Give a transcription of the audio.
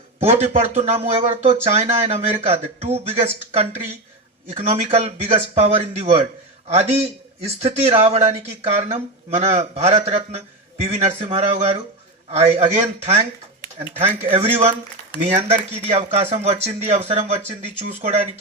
పోటీ పడుతున్నాము ఎవరితో? China and America, the two biggest country, economical biggest power in the world. అది స్థితి రావడానికి కారణం మన భారతరత్న పివి నరసింహారావు గారు. I again thank and thank everyone. మీ అందరికీ ఇది అవకాశం వచ్చింది, అవసరం వచ్చింది చూసుకోవడానికి.